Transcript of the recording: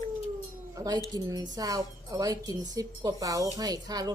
เอาไว้กิน 20 เอาไว้กิน 10 กว่าเป๋า ให้ค่ารถ